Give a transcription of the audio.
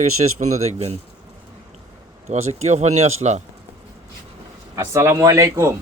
থেকে শেষ পর্যন্ত দেখবেন। তো আজকে কী অফার নিয়ে আসলা? আসসালামু আলাইকুম।